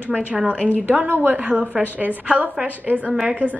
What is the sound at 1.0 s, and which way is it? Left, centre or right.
Speech, right.